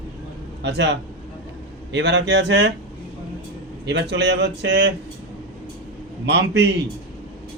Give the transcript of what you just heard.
আচ্ছা, এবার আর কে আছে? এবার চলে যাবে হচ্ছে মাম্পি।